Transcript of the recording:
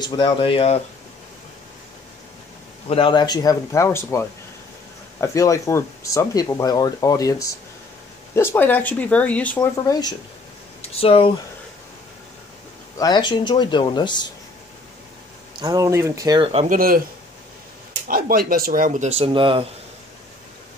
Without actually having a power supply. I feel like for some people in my audience, this might actually be very useful information. So, I actually enjoyed doing this. I don't even care. I might mess around with this and